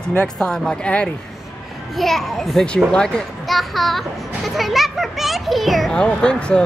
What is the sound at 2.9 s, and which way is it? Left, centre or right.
Speech, centre.